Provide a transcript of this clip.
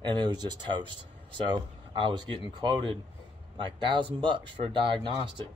And it was just toast. So I was getting quoted like $1,000 for a diagnostic.